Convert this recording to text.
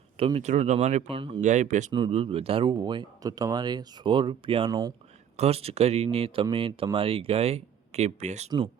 તો મિત્રો, તમારે પણ ગાય ભેંસનું દૂધ વધારવું હોય તો તમારે 100 રૂપિયાનો ખર્ચ કરીને તમે તમારી ગાય કે ભેંસનું.